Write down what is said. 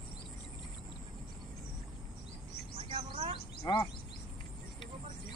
हाँ।